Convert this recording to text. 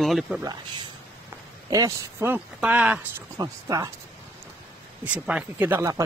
Ali por baixo. É fantástico, fantástico. Esse parque aqui da Lapa.